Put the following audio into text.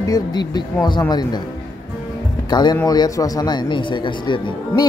Hadir di Big Mall Samarinda. Kalian mau lihat suasana ini, saya kasih lihat nih. Nih.